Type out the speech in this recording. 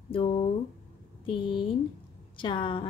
2 3 4।